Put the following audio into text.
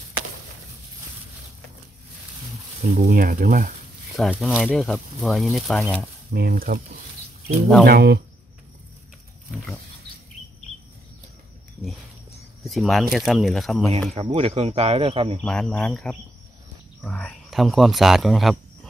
เป็นบูหญ้าขึ้นมา สาดจังหน่อยเด้อครับ เพราะว่าอยู่ในป่าหญ้า แม่นครับ เน่า เน่า นี่ครับ นี่คือสิหมานแค่ซ้ำนี่แหละครับ แม่นครับ อู้ เดี๋ยวเครื่องตายแล้วเด้อครับนี่ หมานหมานครับ ว้าย ทำความสะอาดก่อนครับ